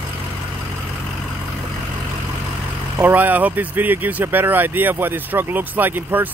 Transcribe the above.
All right, I hope this video gives you a better idea of what this truck looks like in person.